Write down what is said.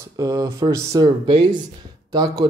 First serve base, tako.